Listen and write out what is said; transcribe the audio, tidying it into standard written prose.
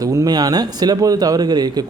உண்மையான சில போது தவறுகள் இருக்க.